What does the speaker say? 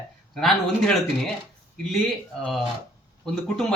ನಾನು ಒಂದು ಹೇಳ್ತೀನಿ, ಇಲ್ಲಿ ಒಂದು ಕುಟುಂಬ.